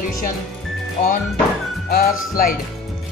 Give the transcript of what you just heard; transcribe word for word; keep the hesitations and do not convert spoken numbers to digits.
Solution on a slide.